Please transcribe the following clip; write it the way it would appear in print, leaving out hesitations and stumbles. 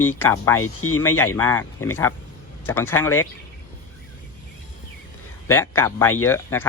มีกาบใบที่ไม่ใหญ่มากเห็นไหมครับ จะค่อนข้างเล็ก และกาบใบเยอะนะครั